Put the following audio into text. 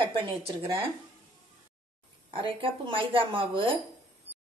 Cut பண்ணி வச்சுருக்கிறேன். அரை கப்பு மைதா மாவு.